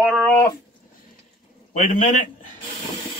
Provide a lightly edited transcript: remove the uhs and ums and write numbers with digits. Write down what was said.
Water off. Wait a minute.